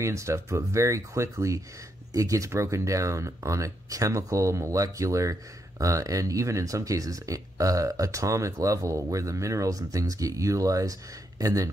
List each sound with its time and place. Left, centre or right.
0.0 s speech: right